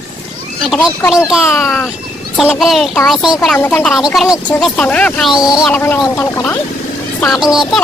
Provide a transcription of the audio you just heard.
అటువైపు కూడా ఇంకా చిన్నపిల్లల టాయ్స్ అవి కూడా అమ్ముతుంటారు. అది కూడా మీకు చూపిస్తాను. ఆ ఏరియా ఎలా ఉన్నది ఏంటని కూడా. స్టార్టింగ్ అయితే.